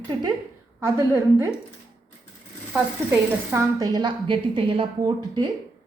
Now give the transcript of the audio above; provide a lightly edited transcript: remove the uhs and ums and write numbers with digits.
விட்டுட்டு அதிலிருந்து first தையலை strong தையலாக கெட்டி தையலாக போட்டுட்டு.